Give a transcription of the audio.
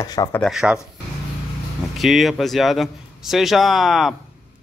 A chave, cadê a chave? Aqui, rapaziada. Você já...